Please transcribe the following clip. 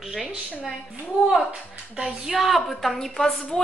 Женщиной. Вот, да я бы там не позволила.